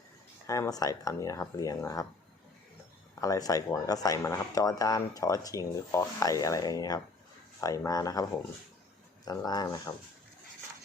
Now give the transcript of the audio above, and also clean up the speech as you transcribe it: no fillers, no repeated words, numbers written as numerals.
ให้มาใส่ตามนี้นะครับ เรียงนะครับ อะไรใส่ก่อนก็ใส่มานะครับ จอจานชอชิงหรือขอไข่อะไรอย่างเงี้ยครับ ใส่มานะครับผม ด้านล่างนะครับ